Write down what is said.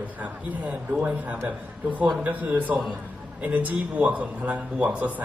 ครับพี่แทนด้วยครับแบบทุกคนก็คือส่ง energy บวกส่งพลังบวกสดใส